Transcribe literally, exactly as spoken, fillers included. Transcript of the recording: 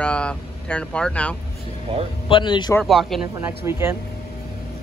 Uh, tearing apart now. She's apart. Putting a new short block in it for next weekend.